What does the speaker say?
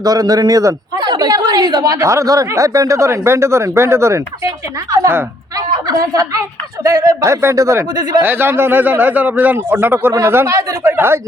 ধরেন, ধরে নিয়ে যান। আরে ধরেন, এই প্যান্টে ধরেন, প্যান্টে ধরেন, প্যান্টে ধরেন। হ্যাঁ, এই প্যান্টে ধরেন। এই যান, যান, এই যান, এই যান, আপনি যান, নাটক করবেন না, যান। এই।